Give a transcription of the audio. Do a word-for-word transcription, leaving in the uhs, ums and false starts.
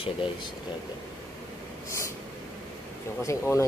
Siya guys, alaga. Yung kasing una.